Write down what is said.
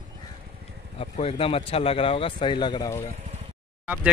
आपको एकदम अच्छा लग रहा होगा, सही लग रहा होगा। आप।